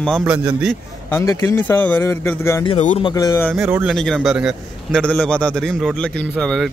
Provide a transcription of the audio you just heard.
மாம்பழஞ்சந்தி. அங்கே கில்மிசாவை வரவேற்கிறதுக்காண்டி அந்த ஊர் மக்கள் எல்லாருமே ரோட்டில் நிற்கிறேன் பாருங்க. இந்த இடத்துல பார்த்தா தெரியும், ரோட்டில் கில்மிசா.